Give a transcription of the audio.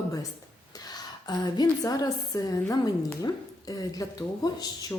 Best. Він зараз на мені для того, щоб